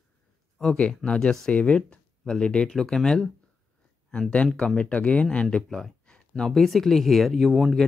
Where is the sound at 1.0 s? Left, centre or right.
Centre.